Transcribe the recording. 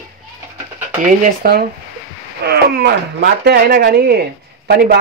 ఏం చేస్తాం అమ్మా, మా అత్తయ్య అయినా కానీ పని బాగా.